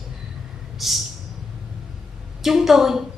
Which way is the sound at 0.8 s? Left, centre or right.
Centre.